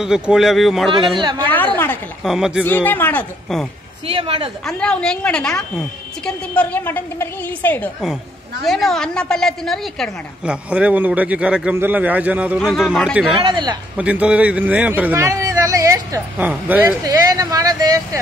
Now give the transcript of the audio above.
ಇದು ಕೋಳಿ ಅವು ಇವು ಮಾಡ್ಬೋದು? ಯಾರು ಮಾಡಕ್ಕಿಲ್ಲ. ಮತ್ತೆ ಇದು ಸೀನೆ ಮಾಡೋದು. ಸಿಹಿ ಮಾಡೋದು. ಅಂದ್ರೆ ಅವ್ನು ಹೆಂಗ್ ಮಾಡೋಣ, ಚಿಕನ್ ತಿಂಬೋರ್ಗೆ ಮಟನ್ ತಿಂಬೋರ್ಗೆ ಈ ಸೈಡ್, ಏನು ಅನ್ನ ಪಲ್ಯ ತಿನ್ನೋರ್ಗೆ ಈ ಕಡೆ ಮಾಡೋಣ. ಅಲ್ಲ, ಆದ್ರೆ ಒಂದು ಉಡಕಿ ಕಾರ್ಯಕ್ರಮದಲ್ಲಿ ನಾವು ಯಾವ ಜನ ಆದ್ರೂ ಇಂಥದ್ದು ಮಾಡ್ತೀವಿ. ಮಾಡೋದಿಲ್ಲ. ಮತ್ತೆ ಇಂಥದ್ದು ಇದನ್ನ ಏನಂತಾರೆ ಇದನ್ನ? ಇದೆಲ್ಲ ಎಷ್ಟು ಏನು ಮಾಡೋದು ಎಷ್ಟು.